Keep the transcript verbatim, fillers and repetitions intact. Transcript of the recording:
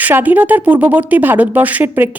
স্বাধীনতার পূর্ববর্তী ভারতবর্ষের প্রেক্ষিতে।